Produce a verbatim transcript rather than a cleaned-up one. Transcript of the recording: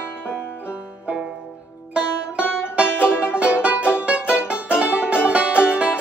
(no speech)